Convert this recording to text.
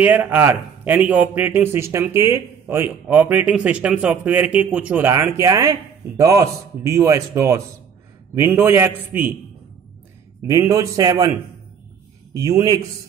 Are, यानी कि operating system के, operating system software के कुछ उदाहरण क्या है? DOS, DOS, DOS, Windows XP, Windows 7, Unix।